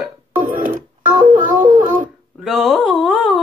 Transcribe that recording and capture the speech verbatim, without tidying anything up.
No.